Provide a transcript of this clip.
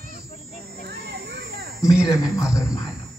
Mire, mi amado hermano.